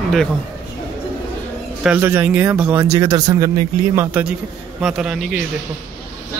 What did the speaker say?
देखो पहले तो जाएंगे यहाँ भगवान जी के दर्शन करने के लिए, माता जी के, माता रानी के। ये देखो।